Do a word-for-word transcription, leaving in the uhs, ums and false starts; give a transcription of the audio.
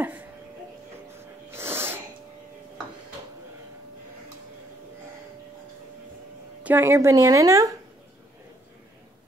Do you want your banana now?